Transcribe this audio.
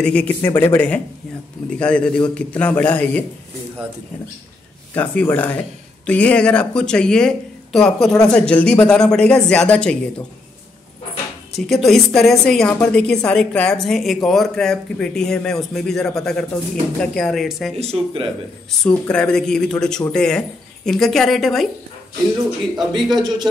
देखिए कितने बड़े बड़े हैं, ये आपको दिखा देते हैं, देखो कितना बड़ा है ये, है ना, काफ़ी बड़ा है। तो ये अगर आपको चाहिए तो आपको थोड़ा सा जल्दी बताना पड़ेगा, ज़्यादा चाहिए तो ठीक है। तो इस तरह से यहाँ पर देखिए सारे क्रैब्स हैं। एक और क्रैब की पेटी है, मैं उसमें भी ज़रा पता करता हूँ कि इनका क्या रेट्स हैं। ये सूप क्रैब है। सूप क्रैब देखिए ये भी थोड़े छोटे हैं। इनका क्या रेट है भाई? इन लोग अभी का जो